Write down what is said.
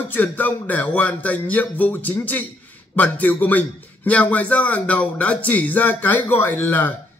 Truyền thông để hoàn thành nhiệm vụ chính trị bẩn thỉu của mình. Nhà ngoại giao hàng đầu đã chỉ ra cái gọi là.